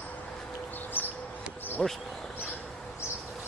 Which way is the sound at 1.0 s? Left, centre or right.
Left.